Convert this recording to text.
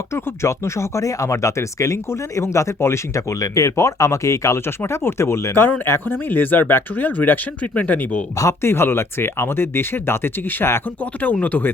Doctor খুব যত্ন সহকারে আমার দাঁতের স্কেলিং করলেন এবং দাঁতের পলিশিংটা করলেন। এরপর আমাকে এই কালো চশমাটা পরতে বললেন, কারণ এখন আমি laser bacterial reduction ট্রিটমেন্টটা নিব। ভাবতেই ভালো লাগছে আমাদের দেশের দাঁতের চিকিৎসা এখন কতটা উন্নত হয়েছে।